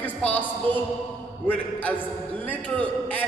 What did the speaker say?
As possible with as little